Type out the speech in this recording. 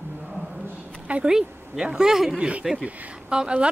I agree. Yeah, thank you, thank you. A lot.